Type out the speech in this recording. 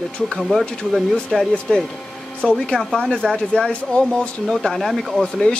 to converge to the new steady state. So we can find that there is almost no dynamic oscillation.